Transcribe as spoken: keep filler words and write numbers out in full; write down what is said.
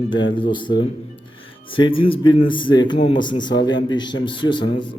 Değerli dostlarım. Sevdiğiniz birinin size yakın olmasını sağlayan bir işlem istiyorsanız